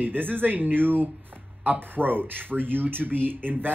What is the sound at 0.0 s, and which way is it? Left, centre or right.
Speech, right.